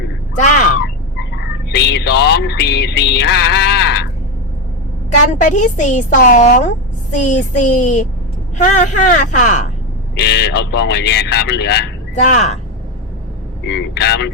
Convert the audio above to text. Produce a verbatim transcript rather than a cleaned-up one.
จ้า สี่สองสี่สี่ห้าห้า กันไปที่สี่สองสี่สี่ห้าห้าค่ะ เออเอาตองไว้เนี่ยค่ามันเหลือ จ้า อืมค่ามัน